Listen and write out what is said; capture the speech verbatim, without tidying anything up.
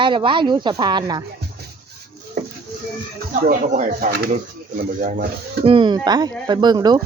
ละว่าอยู่สะพานน่ะ เชื่อเขาบ่ให้ข้ามอยู่รถนั่นบ่ยางนะ อืม ไป ไปเบิ่งดู